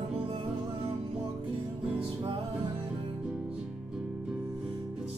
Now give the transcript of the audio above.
Love, I'm walking with spiders. It's